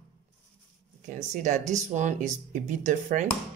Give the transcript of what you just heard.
You can see that this one is a bit different.